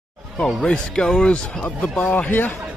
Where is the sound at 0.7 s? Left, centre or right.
Centre; by 2.5 s left.